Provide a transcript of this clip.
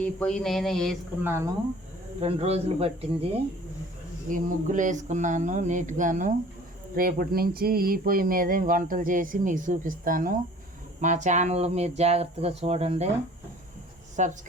ఈ పొయ్యి నేనే వేసుకున్నాను, 2 రోజులు పట్టింది. ఈ ముగ్గులు వేసుకున్నాను నీట్గాను. రేపటి నుంచి ఈ పొయ్యి మీదే వంటలు చేసి మీకు చూపిస్తాను. మా ఛానల్ మీరు జాగ్రత్తగా చూడండి. సబ్స్క్రైబ్.